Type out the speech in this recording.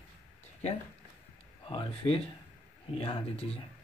ठीक है, और फिर यहाँ दे दीजिए।